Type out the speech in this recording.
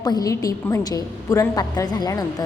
पहिली टीप म्हणजे पुरण पातळ झाल्यानंतर.